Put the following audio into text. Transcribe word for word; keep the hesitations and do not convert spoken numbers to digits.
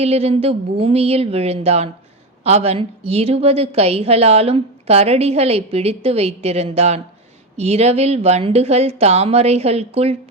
லிருந்து பூமியில் விழுந்தான். அவன் இருபது கைகளாலும் கரடிகளைப் பிடித்து வைத்திருந்தான். இரவில் வண்டுகள் தாமரைகளுக்குள்.